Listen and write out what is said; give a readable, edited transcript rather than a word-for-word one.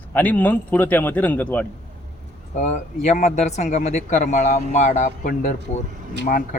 आणि मग पुढं त्यामध्ये रंगत वाढली. या मतदारसंघामध्ये करमाळा, माढा, पंढरपूर, मानखट.